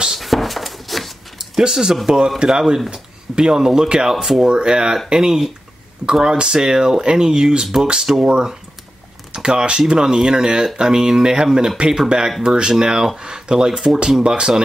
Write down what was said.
This is a book that I would be on the lookout for at any garage sale, any used bookstore. Gosh, even on the internet. I mean, they have them in a paperback version now. They're like 14 bucks on